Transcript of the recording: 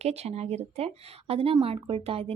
ಚೆನ್ನಾಗಿರುತ್ತೆ. ಅದನ್ನು ಮಾಡ್ಕೊಳ್ತಾ ಇದ್ದೀನಿ.